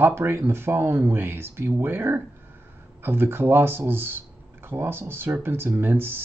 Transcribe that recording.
Operate in the following ways. Beware of the colossal serpent's immense